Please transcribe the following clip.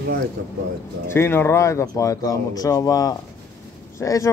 Raitapaitaa. Siinä on raitapaitaa, mutta se on vaan. Se ei se.